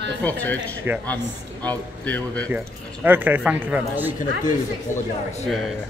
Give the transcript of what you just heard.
The footage, and I'll deal with it. Yeah. Okay, thank you very much. All you can do is apologise. Yeah.